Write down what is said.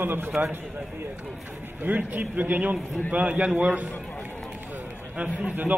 En obstacle, multiple gagnant de groupe 1, Yann Worth, un fils de